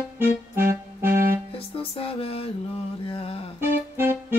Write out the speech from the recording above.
Esto sabe a gloria.